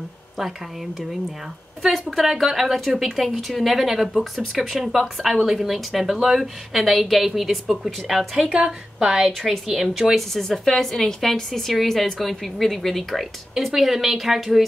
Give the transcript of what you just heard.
Like I am doing now. The first book that I got, I would like to do a big thank you to the Never Never book subscription box. I will leave a link to them below, and they gave me this book, which is Altekha by Tracy M. Joyce. This is the first in a fantasy series that is going to be really, really great. In this book, you have the main character who is